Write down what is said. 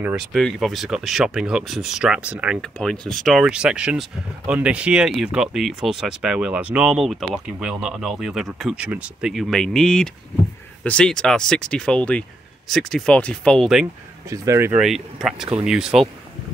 Generous boot. You've obviously got the shopping hooks and straps and anchor points and storage sections. Under here, you've got the full-size spare wheel as normal with the locking wheel nut and all the other accoutrements that you may need. The seats are 60-40 folding, which is very, very practical and useful.